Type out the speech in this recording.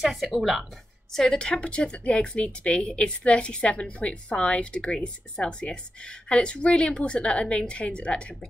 Set it all up. So the temperature that the eggs need to be is 37.5 degrees Celsius, and it's really important that they're maintained at that temperature.